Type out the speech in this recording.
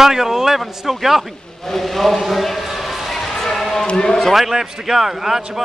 Only got 11 still going. So 8 laps to go. Archibald.